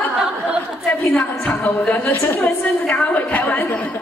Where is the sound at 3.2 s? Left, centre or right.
Left.